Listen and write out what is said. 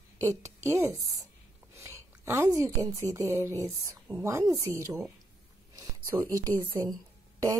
It is. As you can see, there is 1 0. So it is in 10.